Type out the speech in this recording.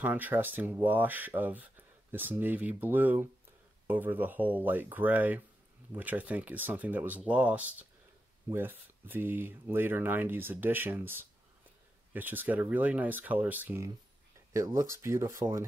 Contrasting wash of this navy blue over the whole light gray, which I think is something that was lost with the later 90s editions. It's just got a really nice color scheme. It looks beautiful in